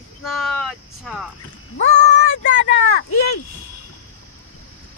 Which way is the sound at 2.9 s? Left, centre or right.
Left.